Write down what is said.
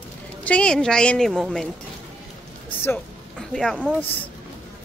Just enjoying the moment. So we almost.